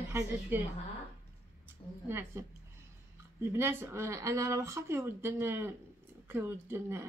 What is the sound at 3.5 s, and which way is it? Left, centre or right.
Speech, centre.